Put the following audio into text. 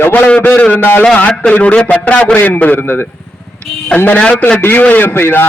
எவ்வளவு பேர் இருந்தாலும் ஆட்களினுடைய பற்றாக்குறை என்பது இருந்தது. அந்த நேரத்துல டிஒய்எஃப்ஐ தான்.